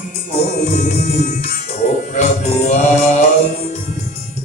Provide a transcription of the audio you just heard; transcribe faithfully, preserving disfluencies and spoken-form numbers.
ओ प्रभु आओ।